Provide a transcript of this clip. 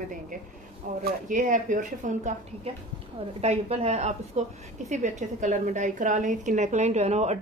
देंगे। और ये है प्योर शिफॉन का, ठीक है, और डाइबल है, आप इसको किसी भी अच्छे से कलर में डाई करा लें। इसकी नेकलाइन जो है ना वो।